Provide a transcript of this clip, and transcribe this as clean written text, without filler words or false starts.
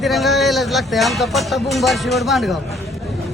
तिरंगा यायलाच लागतंय. आमचा पत्ता बुंबार शिवड भांडगाव.